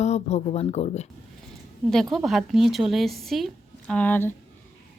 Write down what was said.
সব ভগবান করবে। দেখো ভাত নিয়ে চলে এসেছি। আর।